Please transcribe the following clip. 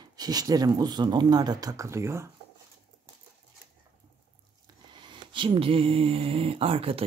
Şişlerim uzun, onlar da takılıyor. Şimdi arkadaşlar.